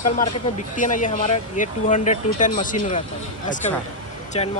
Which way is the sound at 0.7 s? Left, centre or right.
Left.